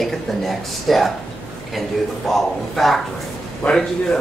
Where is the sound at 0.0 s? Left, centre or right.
Centre.